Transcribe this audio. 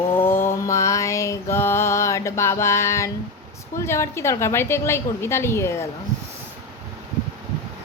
ও মাই god, Baban, school যাওয়ার কি দরকার? বাড়িতে এগুলাই করবি, তাহলেই হয়ে গেল।